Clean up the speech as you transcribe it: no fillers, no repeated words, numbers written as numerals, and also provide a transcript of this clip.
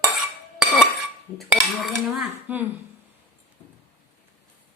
ನೋಡಿದೇನವ. ಹ್ಞೂ.